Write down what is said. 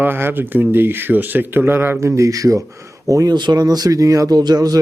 Her gün değişiyor. Sektörler her gün değişiyor. 10 yıl sonra nasıl bir dünyada olacağımızı